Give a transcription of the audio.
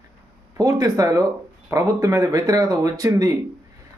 పూర్తి స్థాయిలో ప్రభుత్వం మీద వ్యతిరేకత వచ్చింది.